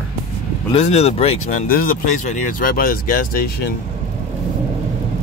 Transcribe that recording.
But listen to the brakes, man. This is the place right here. It's right by this gas station.